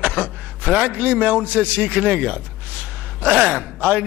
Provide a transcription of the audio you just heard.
Frankly मैं उनसे सीखने गया था। आई।